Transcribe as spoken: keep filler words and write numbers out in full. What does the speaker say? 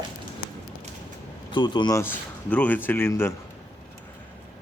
Тут у нас другий циліндр.